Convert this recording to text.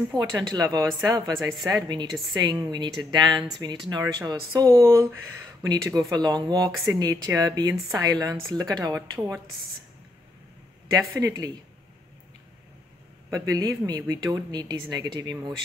Important to love ourselves. As I said, we need to sing, we need to dance, we need to nourish our soul, we need to go for long walks in nature, be in silence, look at our thoughts. Definitely. But believe me, we don't need these negative emotions.